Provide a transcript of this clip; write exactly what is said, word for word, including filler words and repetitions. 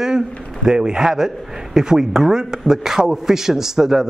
There we have it. If we group the coefficients that are